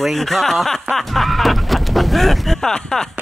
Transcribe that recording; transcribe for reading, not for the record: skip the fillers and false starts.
Car.